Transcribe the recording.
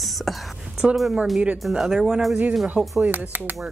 It's a little bit more muted than the other one I was using, but hopefully this will work.